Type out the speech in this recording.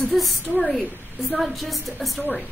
So this story is not just a story.